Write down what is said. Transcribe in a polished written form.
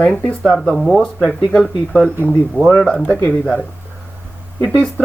Scientist are the most practical people in the world ಅಂತ ಕೇಳಿದ್ದಾರೆ. It is.